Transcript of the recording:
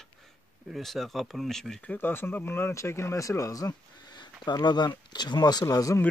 Virüse kapılmış bir kök. Aslında bunların çekilmesi lazım. Tarladan çıkması lazım.